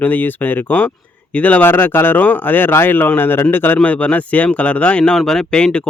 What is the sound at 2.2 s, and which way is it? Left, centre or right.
Speech, left.